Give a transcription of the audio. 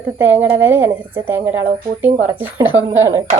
തേങ്ങയുടെ വില അനുസരിച്ച് തേങ്ങയുടെ അളവ് കൂട്ടിയും കുറച്ചും ഇടാവുന്നതാണ് കേട്ടോ.